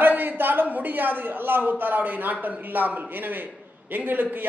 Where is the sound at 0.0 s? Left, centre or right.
Right.